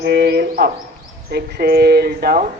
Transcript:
Inhale up, exhale down.